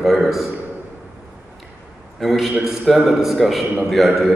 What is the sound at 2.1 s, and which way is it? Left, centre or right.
A man's voice, centre.